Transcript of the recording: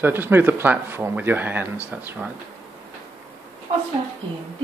So just move the platform with your hands, that's right. Os left gehen.